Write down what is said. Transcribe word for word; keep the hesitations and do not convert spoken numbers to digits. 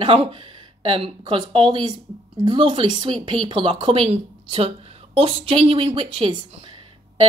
Now, um, because all these lovely, sweet people are coming to us genuine witches.